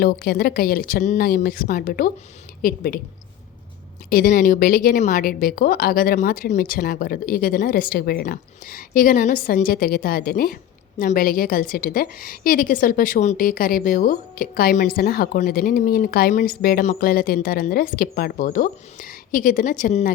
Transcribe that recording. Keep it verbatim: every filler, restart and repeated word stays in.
Okay ಅಂದರೆ ಕೈಯಲ್ಲಿ ಚೆನ್ನಾಗಿ ಮಿಕ್ಸ್ ಮಾಡಿಬಿಟ್ಟು ಇಟ್ಬಿಡಿ. ಇದನ್ನು ನೀವು ಬೆಳಿಗ್ಗೆನೇ ಮಾಡಿಡಬೇಕು, ಹಾಗಾದರೆ ಮಾತ್ರ ನಿಮಗೆ ಚೆನ್ನಾಗಿ ಬರೋದು. ಈಗ ಇದನ್ನು ರೆಸ್ಟಿಗೆ ಬಿಡೋಣ. ಈಗ ನಾನು ಸಂಜೆ ತೆಗಿತಾ ಇದ್ದೀನಿ. ನಾನು ಬೆಳಿಗ್ಗೆ ಕಲಸಿಟ್ಟಿದ್ದೆ. ಇದಕ್ಕೆ ಸ್ವಲ್ಪ ಶುಂಠಿ, ಕರಿಬೇವು, ಕಾಯಿ ಮೆಣಸನ್ನು ಹಾಕ್ಕೊಂಡಿದ್ದೀನಿ. ನಿಮಗಿನ್ನು ಕಾಯಿ ಮೆಣಸು ಬೇಡ, ಮಕ್ಕಳೆಲ್ಲ ತಿಂತಾರಂದರೆ ಸ್ಕಿಪ್ ಮಾಡ್ಬೋದು. ಈಗ ಇದನ್ನು ಚೆನ್ನಾಗಿ.